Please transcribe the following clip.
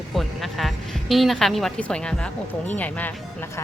ทุกคนนะคะที่นี่นะคะมีวัดที่สวยงามและโอ่โถงยิ่งใหญ่มากนะคะ